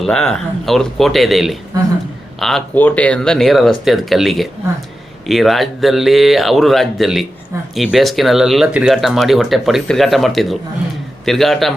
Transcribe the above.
ಅಲ್ಲ, ಅವ್ರದ್ದು ಕೋಟೆ ಇದೆ ಇಲ್ಲಿ. ಆ ಕೋಟೆಯಿಂದ ನೇರ ರಸ್ತೆ ಅದಕ್ಕೆ ಅಲ್ಲಿಗೆ. ಈ ರಾಜ್ಯದಲ್ಲಿ, ಅವರು ರಾಜ್ಯದಲ್ಲಿ ಈ ಬೇಸಿಗೆನಲ್ಲೆಲ್ಲ ತಿರುಗಾಟ ಮಾಡಿ ಹೊಟ್ಟೆ ಪಾಡಿಗೆ ತಿರುಗಾಟ ಮಾಡ್ತಿದ್ರು. ತಿರುಗಾಟ.